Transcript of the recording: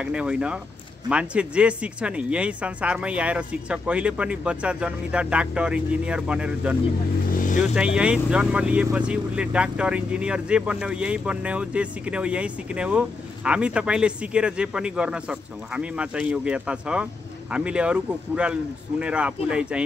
लाग्ने होइन। मान्छे जे सिक्छ नि यही संसारमै आएर सिक्छ। कहिले पनि बच्चा जन्मिँदा डाक्टर इन्जिनियर बनेर जन्मिँदैन। त्यो चाहिँ यहीँ जन्म लिएपछि उसले डाक्टर इन्जिनियर जे बन्ने हो यहीँ बन्ने हो, जे सिक्ने हो यहीँ सिक्ने हो। हामी तपाईँले सिकेर जे पनि गर्न सक्छौँ। हामीमा चाहिँ योग्यता छ। हामीले अरूको कुरा सुनेर आफूलाई चाहिँ।